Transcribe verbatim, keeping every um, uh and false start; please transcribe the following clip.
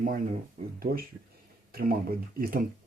Нормально дощ тримав би. І там.